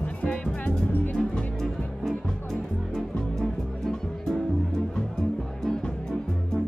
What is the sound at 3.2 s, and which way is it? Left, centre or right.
Music, centre.